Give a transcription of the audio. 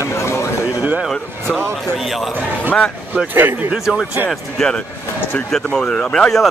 So you gonna do that? So, yell at them. Matt, look, this is the only chance to get it, to get them over there. I mean, I yell at